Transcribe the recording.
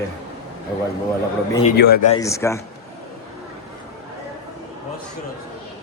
અવાજ બવાજ આપણો બેસી ગયો હે ગાઈઝ કા.